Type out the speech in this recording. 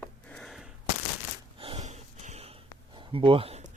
Бо.